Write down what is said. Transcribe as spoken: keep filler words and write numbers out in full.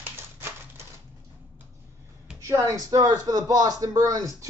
Shining Stars for the Boston Bruins,